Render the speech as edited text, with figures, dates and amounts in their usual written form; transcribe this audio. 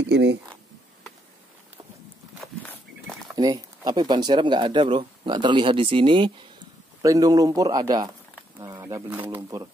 Ini, tapi ban serep nggak ada bro, nggak terlihat di sini. Pelindung lumpur ada. Nah, ada pelindung lumpur.